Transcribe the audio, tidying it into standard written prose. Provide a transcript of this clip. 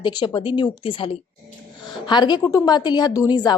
अध्यक्षपदी नियुक्ती झाली. हारगे कुटुंबातील ह्या दोन्ही जावा.